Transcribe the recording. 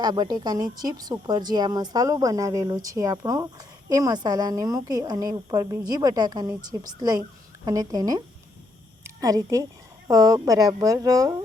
આ બટેકાની ચિપ્સ ઉપર જે આ મસાલો બનાવેલો છે આપણો, એ મસાલાને મૂકી અને ઉપર બીજી બટાકાની ચિપ્સ લઈ અને તેને આ રીતે બરાબર.